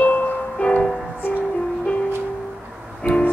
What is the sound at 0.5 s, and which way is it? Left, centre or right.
Music, centre.